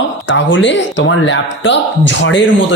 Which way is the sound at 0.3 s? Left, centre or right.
Left.